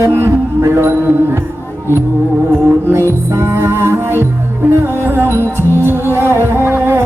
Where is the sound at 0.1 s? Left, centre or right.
Right.